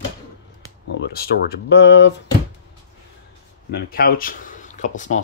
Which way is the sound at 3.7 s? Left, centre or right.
Left.